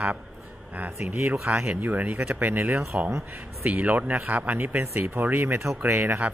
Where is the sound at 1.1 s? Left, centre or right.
Right.